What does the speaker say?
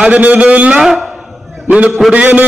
ಇಲ್ಲ, ನಿನ್ನ ಕೊಡುಗೆನೂ.